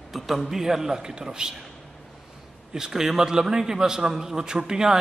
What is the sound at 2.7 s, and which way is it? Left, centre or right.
A man's voice, centre.